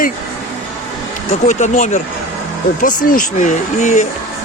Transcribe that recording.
Какой-то номер, послушные. И